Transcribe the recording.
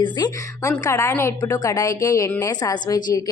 Easy. ಒಂದು ಕಡಾಯಿನ ಇಟ್ಬಿಟ್ಟು ಕಡಾಯಿಗೆ ಎಣ್ಣೆ, ಸಾಸಿವೆ, ಜೀರಿಗೆ.